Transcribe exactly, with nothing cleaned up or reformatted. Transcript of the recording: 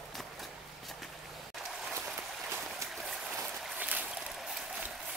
(no speech)